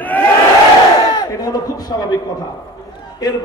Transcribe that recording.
এটা হলো খুব স্বাভাবিক কথা। এর।